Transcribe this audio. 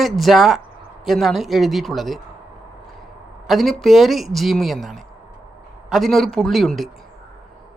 ജ എന്നാണ് എഴുതിയിട്ടുള്ളത്. അതിന് പേര് ജീമ് എന്നാണ്. അതിനൊരു പുള്ളിയുണ്ട്.